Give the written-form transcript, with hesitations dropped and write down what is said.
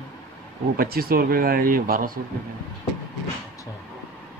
वो 2500 रुपये का है, ये 1200 रुपये का है। अच्छा।